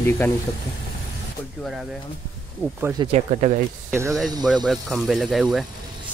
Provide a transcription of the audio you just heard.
दिखा नहीं सकते। ऊपर की ओर आ गए हम, ऊपर से चेक करते गाइस। देख रहे हो गाइस बड़े बड़े खंभे लगाए हुए हैं।